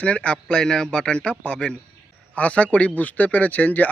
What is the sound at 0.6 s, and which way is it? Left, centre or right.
A man's voice, centre.